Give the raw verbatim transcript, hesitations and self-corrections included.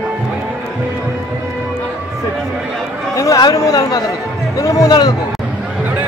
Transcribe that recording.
നിങ്ങൾ അവർ മൂന്നാൾ മാത്രം നിൽക്കും. നിങ്ങൾ മൂന്നാൾ നിൽക്കും.